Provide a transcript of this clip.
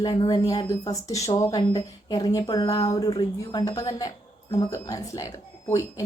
എന്ന് തന്നെയായിരുന്നു first show കണ്ട് ഇറങ്ങിയപ്പോഴുള്ള ആ ഒരു റിവ്യൂ കണ്ടപ്പോൾ തന്നെ നമുക്ക് മനസ്സിലായത്. പോയി.